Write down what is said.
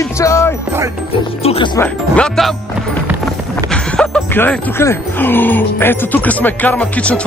Чай! Тук сме! Натам! Къде? Тук ли? Ето тук сме, Карма Kitchen.